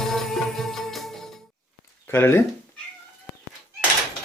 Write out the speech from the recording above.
Karolin?